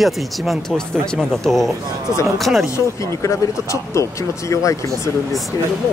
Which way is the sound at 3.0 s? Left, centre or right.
Left.